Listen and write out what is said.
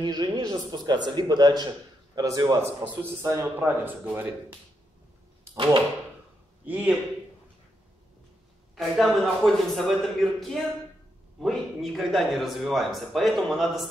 ниже, ниже спускаться, либо дальше развиваться. По сути, Саня вот правильно все говорит. Вот. И когда мы находимся в этом мирке, мы никогда не развиваемся. Поэтому надо